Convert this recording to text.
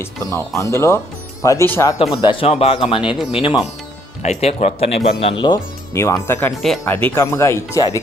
ఇస్తున్నావు. అందులో 10% దశమ భాగం అనేది మినిమం. అయితే క్రొత్త నిబంధనలో నీవు అంతకంటే అధికంగా ఇచ్చే.